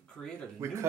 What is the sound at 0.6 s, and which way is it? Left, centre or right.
Speech, right.